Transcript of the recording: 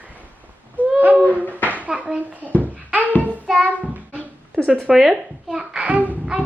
And that one too. And some. To są twoje? Yeah, and I